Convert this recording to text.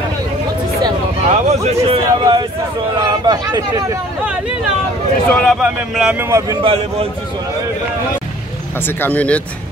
Sa se kamyonèt.